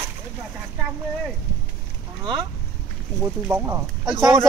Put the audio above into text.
Vào trong đi. Hả? Không có túi bóng nào. Anh sang.